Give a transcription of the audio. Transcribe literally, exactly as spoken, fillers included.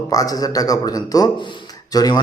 পাঁচ হাজার টাকা পর্যন্ত জরিমানা।